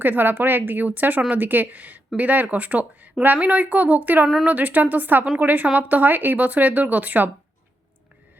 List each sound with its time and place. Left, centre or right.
0.0 s speech: right